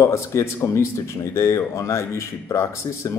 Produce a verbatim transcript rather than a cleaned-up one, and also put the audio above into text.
Asketsko-mistično idejo o najvišji praksi se.